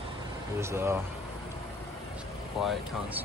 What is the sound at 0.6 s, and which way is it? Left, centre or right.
Speech, centre.